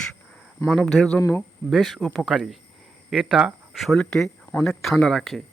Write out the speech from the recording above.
মানবদেহের জন্য বেশ উপকারী। এটা শরীরকে অনেক ঠান্ডা রাখে।